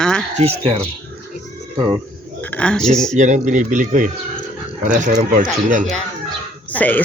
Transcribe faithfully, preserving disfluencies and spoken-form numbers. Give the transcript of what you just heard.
Ah, Chester. Ito. Ah, Yan, yan ang binibili ko eh. Para sa ng fortune yan. Sa,